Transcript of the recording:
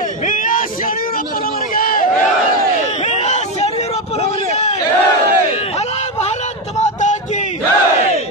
BS ಯಡಿಯೂರಪ್ಪನವರಿಗೆ, BS ಯಡಿಯೂರಪ್ಪನವರಿಗೆ, hello Bharat Mata Ki.